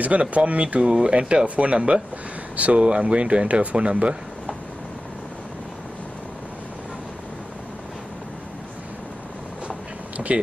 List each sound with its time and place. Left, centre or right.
0.0 s speech: right
0.8 s speech: centre
1.1 s speech: right
9.7 s vehicle: right